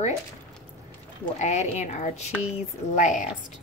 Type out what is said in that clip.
We'll add in our cheese last.